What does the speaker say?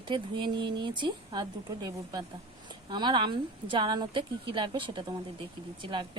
কেটে ধুয়ে নিয়ে নিয়েছি আর দুটো লেবুর পাতা। আমার আম জারানোতে কি কি লাগবে সেটা তোমাদের দেখিয়ে দিচ্ছি। লাগবে।